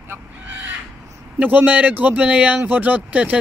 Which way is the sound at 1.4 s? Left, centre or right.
Right.